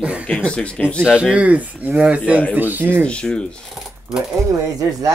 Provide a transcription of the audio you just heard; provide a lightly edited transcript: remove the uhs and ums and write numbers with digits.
Game 6, game It's the 7. shoes. You know what I'm saying? It's the Yeah, it was just the shoes. shoes. But anyways, there's